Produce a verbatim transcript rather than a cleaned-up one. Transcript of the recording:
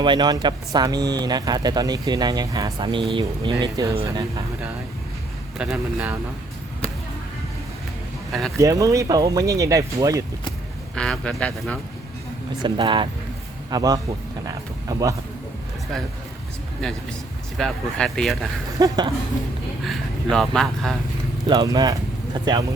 ไว้นอนกับสามีนะคะ แต่ตอนนี้คือนางยังหาสามีอยู่ยังไม่เจอนะคะ ไม่ได้ ตอนนั้นมันหนาวเนาะ เดี๋ยวมึงมีเปล่ามึงยังอยากได้ผัวอยู่ติ อาบก็ได้แต่เนาะ สันดานเอาบ่พูดขนาดเอาบ่ สิไป เนี่ยสิไปเอาผู้คาเตียวนะ หล่อมากค่ะ หล่อมากถ้าจะเอามึง